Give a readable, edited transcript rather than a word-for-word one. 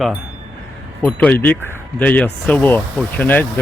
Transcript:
У той бік, де є село Вовчинець, де